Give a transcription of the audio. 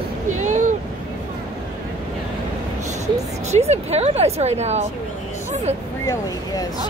Cute. She's in paradise right now. She really is. She really is.